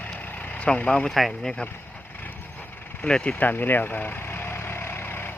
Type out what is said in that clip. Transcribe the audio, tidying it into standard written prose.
ช่องบ่าวผู้ไทยนี่ครับ ก็เลยติดตามอยู่แล้วก็